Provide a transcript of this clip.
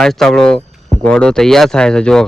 આજ તો આપણો ગોડો તૈયાર થાય છે જો.